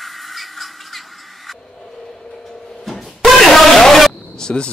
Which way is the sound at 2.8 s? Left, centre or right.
Centre.